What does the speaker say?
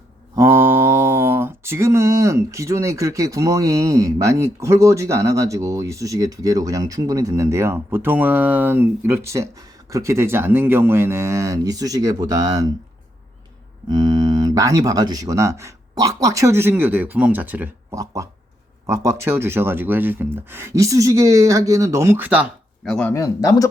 지금은 기존에 그렇게 구멍이 많이 헐거지가 않아 가지고 이쑤시개 두 개로 그냥 충분히 됐는데요. 보통은 그렇게 되지 않는 경우에는 이쑤시개보단 많이 박아주시거나 꽉꽉 채워주시는 게 돼요. 구멍 자체를 꽉꽉 꽉꽉 채워주셔가지고 해주시면 됩니다. 이쑤시개 하기에는 너무 크다 라고 하면 나무젓.